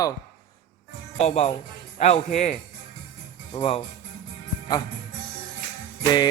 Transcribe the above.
เบาๆอ่ะโอเค เบาๆอ่ะ เด